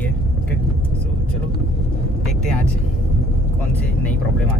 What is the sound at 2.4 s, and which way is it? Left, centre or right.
Speech, centre.